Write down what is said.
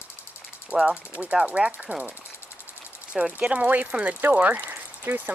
Well, we got raccoons. So to get them away from the door, threw some